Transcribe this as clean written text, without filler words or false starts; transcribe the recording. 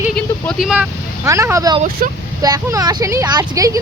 কিন্তু প্রতিমা আনা হবে অবশ্য, তো এখনও আসেনি, আজকেই।